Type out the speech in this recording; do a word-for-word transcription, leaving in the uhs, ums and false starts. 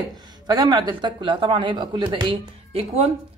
فجمع الدلتات كلها. طبعا هيبقى كل ده إيه؟ equal.